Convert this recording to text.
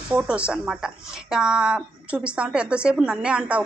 Photos అనమాట. చూపిస్తా ఉంటే ఎంతసేపు నన్నే అంటావు.